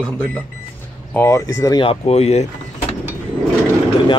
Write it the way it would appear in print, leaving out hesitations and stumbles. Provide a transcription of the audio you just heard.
अल्हम्दुलिल्लाह। और इसी तरह ही आपको ये दरमियान।